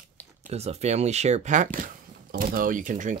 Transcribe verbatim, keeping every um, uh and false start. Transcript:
This is a family share pack, although you can drink.